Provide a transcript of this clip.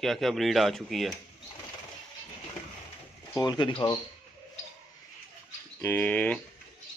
क्या क्या ब्रीड आ चुकी है, खोल के दिखाओ। ये।